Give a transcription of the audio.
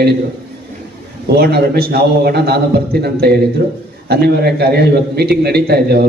ಹೇಳಿದರು. ಹೋಗೋಣ ರಮೇಶ್, ನಾವು ಹೋಗೋಣ, ನಾನು ಬರ್ತೀನಿ ಅಂತ ಹೇಳಿದರು. ಅನಿವಾರ್ಯ ಕಾರ್ಯ, ಇವತ್ತು ಮೀಟಿಂಗ್ ನಡೀತಾ ಇದೆ. ಅವರು.